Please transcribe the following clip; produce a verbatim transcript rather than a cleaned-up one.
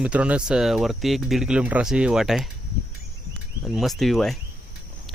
मित्रांनो, स- वरती एक दीड किलोमीटर अशी वाट आहे आणि मस्त व्ह्यू आहे.